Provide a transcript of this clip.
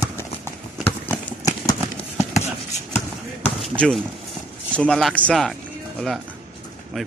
June. Sumalaksak. Wala. May